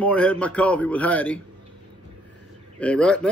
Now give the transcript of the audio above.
Morning, I had my coffee with Heidi. And right now,